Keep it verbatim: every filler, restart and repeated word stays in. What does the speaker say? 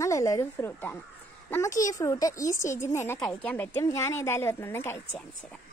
ഉള്ളൊരു ഫ്രൂട്ടാണ്. നമുക്ക് ഈ ഫ്രൂട്ട് ഈ സ്റ്റേജിൽ നിന്ന് തന്നെ കഴിക്കാൻ പറ്റും. ഞാൻ ഏതായാലും ഒന്നൊന്ന് കഴിച്ച് കാണിച്ചു തരാം.